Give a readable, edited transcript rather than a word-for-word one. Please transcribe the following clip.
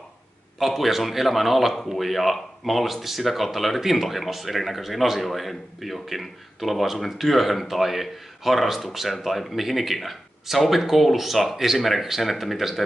Apuja sun elämän alkuun ja mahdollisesti sitä kautta löydät intohimos erinäköisiin asioihin, johonkin tulevaisuuden työhön tai harrastukseen tai mihin ikinä. Sä opit koulussa esimerkiksi sen, että miten sä teet.